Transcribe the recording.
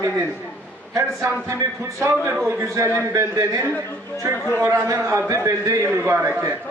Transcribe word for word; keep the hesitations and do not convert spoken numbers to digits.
Her santimi kutsaldır o güzelim beldenin, çünkü oranın adı Belde-i Mübareke.